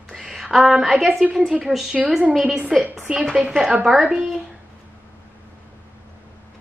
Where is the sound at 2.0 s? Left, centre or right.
Centre.